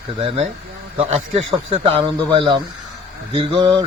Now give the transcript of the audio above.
দেয় নাই। তো আজকে সবচেয়ে আনন্দ পাইলাম, দীর্ঘ।